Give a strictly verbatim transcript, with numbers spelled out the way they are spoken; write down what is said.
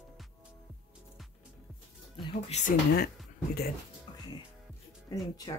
I hope you've seen that. You did. Okay. I didn't even check.